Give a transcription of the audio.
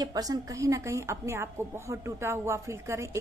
ये पर्सन कहीं ना कहीं अपने आप को बहुत टूटा हुआ फील कर रहे हैं।